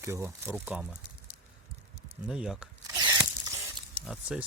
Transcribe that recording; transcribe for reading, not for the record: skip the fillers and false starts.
Його руками? Ніяк. А цей.